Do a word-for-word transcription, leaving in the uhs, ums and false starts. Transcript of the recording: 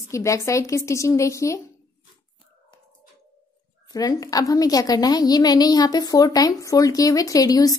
इसकी back side की stitching देखिए, फ्रंट। अब हमें क्या करना है, ये मैंने यहाँ पे four time fold किए हुए थ्रेड यूज।